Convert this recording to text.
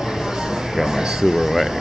Got my sewer way.